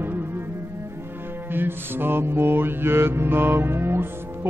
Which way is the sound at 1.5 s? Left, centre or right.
Right.